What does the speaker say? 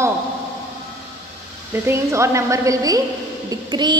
The things or number will be decreased.